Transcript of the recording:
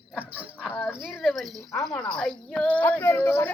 அமிர்தவல்லி. ஆமாடா. ஐயோ. அப்பேற்பட்ட.